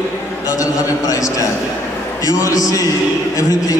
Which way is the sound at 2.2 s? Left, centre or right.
Left.